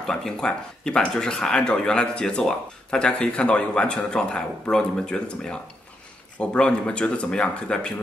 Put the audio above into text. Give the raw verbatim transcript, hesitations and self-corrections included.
短平快，一般就是还按照原来的节奏啊。大家可以看到一个完全的状态，我不知道你们觉得怎么样？我不知道你们觉得怎么样，可以在评论。